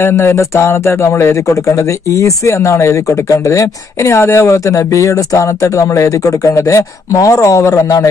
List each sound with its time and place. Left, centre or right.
0.0 s speech: left